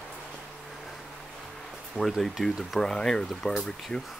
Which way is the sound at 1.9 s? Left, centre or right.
Centre.